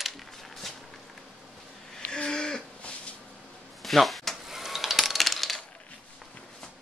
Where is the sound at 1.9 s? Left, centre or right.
Centre.